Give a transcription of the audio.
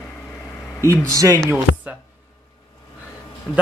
И Джениуса.